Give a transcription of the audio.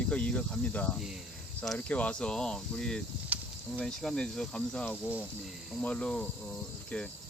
그러니까 이해가 갑니다. 예. 자, 이렇게 와서 우리 정사님 시간 내주셔서 감사하고 예. 정말로 이렇게.